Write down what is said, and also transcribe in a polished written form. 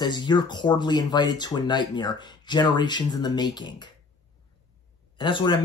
Says, you're cordially invited to a nightmare, generations in the making. And that's what I